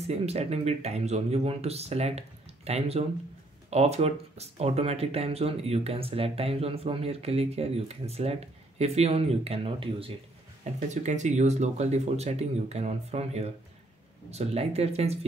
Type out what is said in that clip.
Same setting with time zone. You want to select time zone, off your automatic time zone, you can select time zone from here, click here, you can select. If you on, you cannot use it. And friends, you can see use local default setting, you can on from here. So like that friends,